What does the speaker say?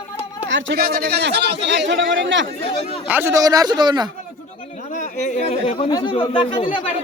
আর ছোট করেন না, আর ছোট করেন না, আর ছোট করেন না।